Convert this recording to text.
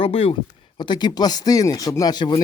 Робив отакі пластини, щоб наче вони.